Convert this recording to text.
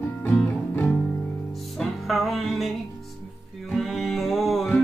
Somehow makes me feel more.